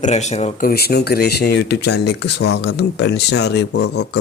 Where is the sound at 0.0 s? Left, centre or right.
Left.